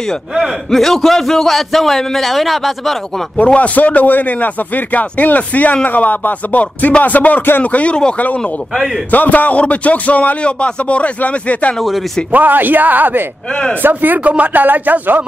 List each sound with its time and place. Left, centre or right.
0.7 s a man's voice: centre
3.5 s speech: left
8.7 s a man's voice: centre
9.1 s speech: left
12.3 s speech: right
13.5 s speech: centre
13.8 s speech: right